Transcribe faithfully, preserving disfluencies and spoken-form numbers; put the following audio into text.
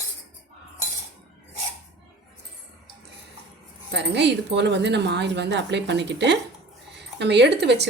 பாருங்கள், இது போல் வந்து நம்ம ஆயில் வந்து அப்ளை பண்ணிக்கிட்டு நம்ம எடுத்து வச்சு.